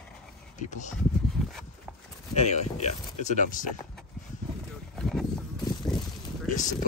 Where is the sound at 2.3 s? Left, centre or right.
Left.